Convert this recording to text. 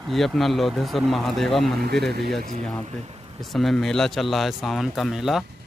ये अपना लोधेश्वर महादेवा मंदिर है भैया जी। यहाँ पे इस समय मेला चल रहा है, सावन का मेला।